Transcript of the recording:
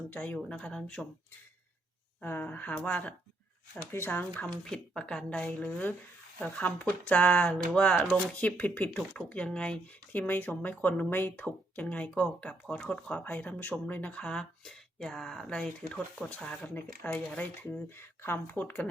นใจอยู่นะคะท่านผู้ชม หาว่า พี่ช้างทำผิดประการใดหรือคำพูดจาหรือว่าลงคลิปผิดๆถูกๆยังไง ที่ไม่สมไม่ควรหรือไม่ถูกยังไงก็กลับขอโทษขออภัยท่านผู้ชมด้วยนะคะ อย่าได้ถือโทษโกรธสากันในอย่าได้ถือคำพูดกัน